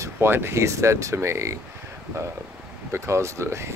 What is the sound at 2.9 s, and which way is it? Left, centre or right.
Speech, right.